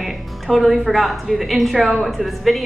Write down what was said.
I totally forgot to do the intro to this video.